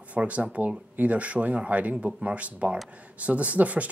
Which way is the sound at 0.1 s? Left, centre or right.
Right.